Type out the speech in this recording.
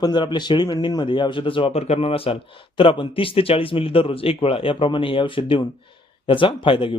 आपण जर आपल्या शेळी मेंढींमध्ये या औषधाचा वापर करणार असाल तर आपण 30 ते 40 मिली दररोज एक वेळा याप्रमाणे हे औषध देऊन याचा फायदा घेऊ.